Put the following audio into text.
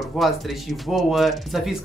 Voastre și vouă, să fiți.